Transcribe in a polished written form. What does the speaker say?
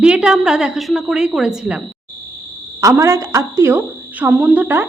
বিয়েটা আমরা দেখাশোনা করেই করেছিলাম। আমার এক আত্মীয় সম্বন্ধটা